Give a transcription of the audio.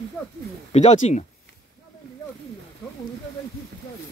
比较近啊。比较近啊。那边比较近啊，从我们这边去比较远。